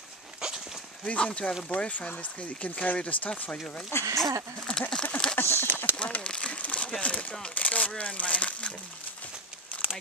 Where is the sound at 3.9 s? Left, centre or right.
Left.